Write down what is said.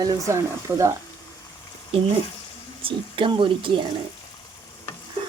ലൂസാണ്. അപ്പോൾ ഇതാ ഇന്ന് ചിക്കൻ പൊരിക്കുകയാണ്.